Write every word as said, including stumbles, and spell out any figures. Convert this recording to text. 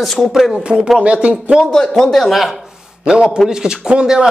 Se comprometem em condenar, né, uma política de condenação.